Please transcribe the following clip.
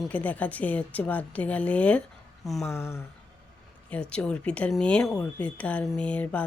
দেখাচ্ছে, এ হচ্ছে বার্থডে গার্লের মা, এ হচ্ছে অর্পিতার মেয়ে, অর্পিতার মেয়ের।